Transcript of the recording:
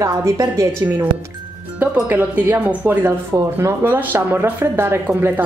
Gradi per 10 minuti. Dopo che lo tiriamo fuori dal forno, lo lasciamo raffreddare completamente.